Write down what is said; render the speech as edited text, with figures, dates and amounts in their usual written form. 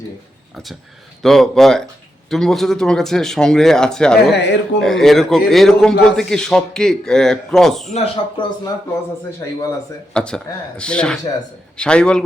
আচ্ছা, তো তুমি বলছো যে তোমার কাছে সংগ্রহে আছে আরো। হ্যাঁ, এরকম এরকম বলতে কি সব কি ক্রস? না, সব ক্রস না, ক্রস আছে, শাহিওয়াল আছে। আচ্ছা। হ্যাঁ, মিলামিশা আছে। শাহিওয়াল।